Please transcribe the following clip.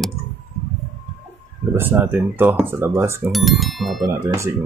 Labas natin to sa labas kung hanapan natin yung signal.